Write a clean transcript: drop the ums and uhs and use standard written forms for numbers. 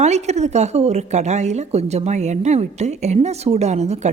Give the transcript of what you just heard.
தாளிக்கிறதுக்காக ஒரு கடாயில் கொஞ்சமாக எண்ணெய் விட்டு எண்ணெய் சூடானதும்.